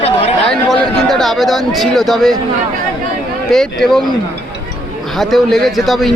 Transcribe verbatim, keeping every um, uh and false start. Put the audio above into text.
Hand বলের কিন্তু একটা আবেদন ছিল, তবে পেট এবং হাতেও লেগেছে, তবে।